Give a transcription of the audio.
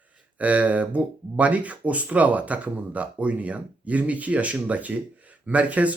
Bu Banik Ostrava takımında oynayan 22 yaşındaki merkez